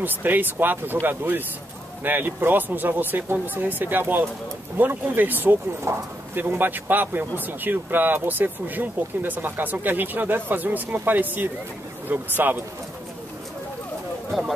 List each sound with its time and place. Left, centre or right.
0.0 s speech: right
5.9 s speech: right
6.3 s speech: right
14.3 s speech: centre